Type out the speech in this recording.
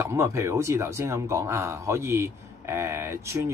啊，譬如好似頭先咁講啊，可以穿越。